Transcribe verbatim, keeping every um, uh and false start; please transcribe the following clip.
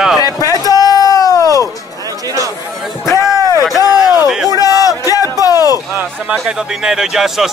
¡Respeto! ¡Tres, dos, uno, tiempo! Ah, se me ha caído dinero y ya eso.